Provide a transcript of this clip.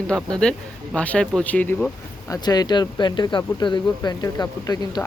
কিন্তু আপনাদের বাসায় পৌঁছিয়ে দিব। আচ্ছা, এটার প্যান্টের কাপড়টা দেখবো। প্যান্টের কাপড়টা কিন্তু